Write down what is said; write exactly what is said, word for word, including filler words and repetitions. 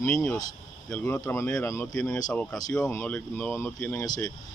Niños de alguna otra manera no tienen esa vocación, no, le, no, no tienen ese,